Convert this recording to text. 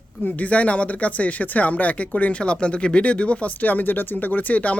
Design আমাদের কাছে এসেছে, আমরা এক এক করে ইনশাল্লাহ আপনাদেরকে ভিডিও দিব। ফার্স্টে আমি যেটা চিন্তা করেছি, এটা।